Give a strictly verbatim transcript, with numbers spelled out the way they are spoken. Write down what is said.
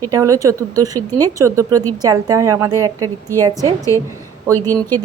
এটা হলো চতুর্দশীর দিনে চোদ্দো প্রদীপ জ্বালতে হয়। আমাদের একটা রীতি আছে যে ওই দিনকে।